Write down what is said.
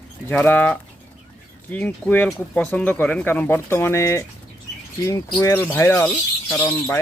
যারা কিং কোয়েল খুব পছন্দ করেন, কারণ বর্তমানে কিং কোয়েল ভাইরাল, কারণ।